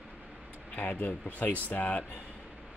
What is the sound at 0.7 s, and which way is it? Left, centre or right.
Speech, left.